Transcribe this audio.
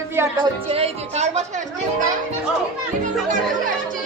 বিয়াটা হচ্ছে। এই যে কার বাসায় আসছি আমরা? কার বাসায় আসছি?